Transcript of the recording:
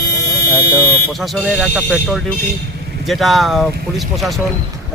তো প্রশাসনের একটা পেট্রোল ডিউটি, যেটা পুলিশ প্রশাসন।